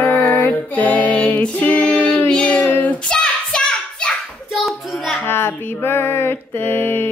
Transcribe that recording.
Birthday to you. Don't do that. Happy birthday.